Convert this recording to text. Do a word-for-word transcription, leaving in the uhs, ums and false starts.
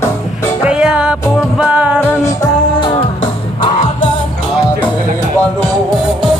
Kaya purbaran ta. Alan Arevalo.